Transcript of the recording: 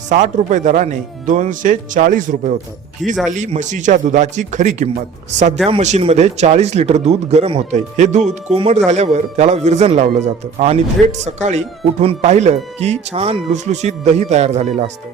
60 रुपये दराने 240 रुपये होतात. ही झाली म्हशीच्या दुधाची खरी किंमत. सध्या मशीनमध्ये 40 लिटर दूध गरम होतंय. हे दूध कोमट झाल्यावर त्याला विरजन लावलं जातं आणि थेट सकाळी उठून पाहिलं की छान लुसलुशीत दही तयार झालेलं असतं.